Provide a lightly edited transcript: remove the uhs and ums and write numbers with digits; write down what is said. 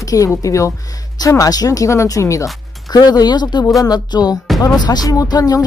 K에 못 비벼 참 아쉬운 기관단총입니다. 그래도 이 녀석들보단 낫죠. 바로 45탄.